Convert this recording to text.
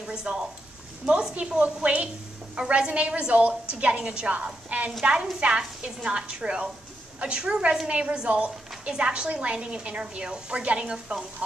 Result. Most people equate a resume result to getting a job, and that in fact is not true. A true resume result is actually landing an interview or getting a phone call.